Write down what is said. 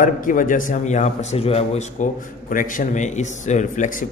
Verb की वजह से हम यहाँ पर से जो है वो इसको करेक्शन में इस रिफ्लेक्सिव।